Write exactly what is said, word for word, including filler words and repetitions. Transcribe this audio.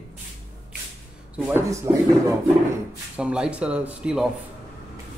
So why this light is off? Okay, some lights are still off.